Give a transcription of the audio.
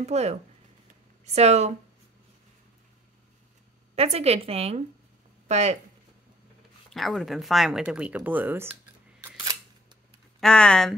Blue. So that's a good thing, but I would have been fine with a week of blues.